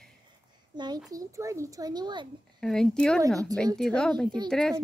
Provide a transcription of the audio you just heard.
19, 20, 21. 21, 22, 23.